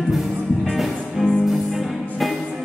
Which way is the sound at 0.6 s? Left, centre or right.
Centre.